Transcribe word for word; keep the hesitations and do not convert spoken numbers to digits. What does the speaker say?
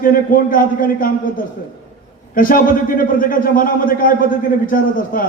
कोण त्या ठिकाणी काम करत असतं, कशा पद्धतीने प्रत्येकाच्या मनामध्ये काय पद्धतीने विचारत असतात.